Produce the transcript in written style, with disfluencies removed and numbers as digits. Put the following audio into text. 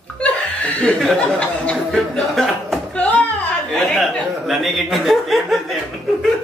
ನನಗೆ.